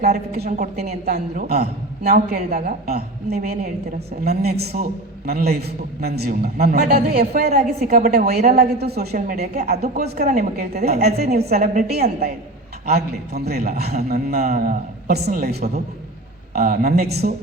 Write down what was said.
Clarification ಕೊಡ್ತೀನಿ ಅಂತ ಅಂದ್ರು. ನಾವು ಕೇಳಿದಾಗ ನೀವೇನು ಹೇಳ್ತೀರಾ ಸರ್? ನನ್ನ ಎಕ್ಸು, ನನ್ನ ಲೈಫು, ನನ್ನ ಜೀವನ ನಾನು. ಬಟ್ ಅದು FIR ಆಗಿ ಸಿಕ್ಕಾಪಟ್ಟೆ ವೈರಲ್ ಆಗಿತ್ತು ಸೋಷಿಯಲ್ ಮೀಡಿಯಾಕ್ಕೆ. ಅದಕ್ಕೋಸ್ಕರ ನಿಮಗೆ ಕೇಳ್ತಾ ಇದೀವಿ, ಆಸ್ ಎ ನೀವು ಸೆಲೆಬ್ರಿಟಿ ಅಂತ ಹೇಳಿ. ಆಗಲಿ, ತೊಂದರೆ ಇಲ್ಲ. ನನ್ನ ಪರ್ಸನಲ್ ಲೈಫ್ ಅದು. ನನ್ನ ಎಕ್ಸು.